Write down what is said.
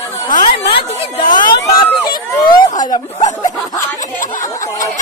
High মা, তুমি দাও বাপিকে একটু।